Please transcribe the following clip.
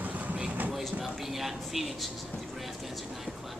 Great joys about being out in Phoenix is that the draft ends at 9 o'clock.